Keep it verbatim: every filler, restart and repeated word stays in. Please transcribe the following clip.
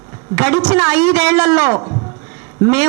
గడిచిన ఐదేళ్లలో మేము.